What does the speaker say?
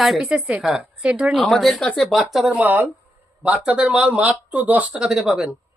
4 পিসের সেট। হ্যাঁ, সেট ধরে নিতে আমাদের কাছে বাচ্চাদের মাল মাত্র 10 টাকা থেকে পাবেন।